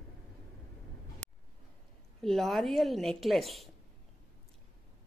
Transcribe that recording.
L'Oreal necklace.